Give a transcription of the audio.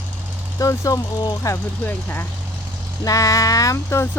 ต้นส้มโอค่ะเพื่อนๆค่ะ น้ำต้น